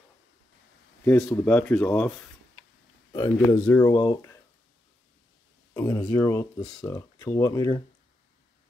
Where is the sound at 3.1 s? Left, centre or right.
Centre.